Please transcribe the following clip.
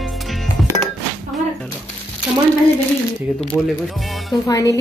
चलो सामान पहले वही। ठीक है, तू बोले कुछ। तो फाइनली।